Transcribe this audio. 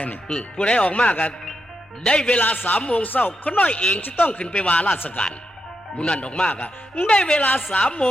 นี่ ผู้ใดออกมาก็ได้เวลา 3 โมงเช้า ข้าน้อยเองสิต้องขึ้นไปว่าราชการ ผู้นั้นออกมาก็ได้เวลา 3 โม